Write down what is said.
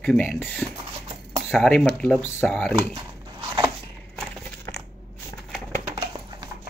Documents सारे, मतलब सारे।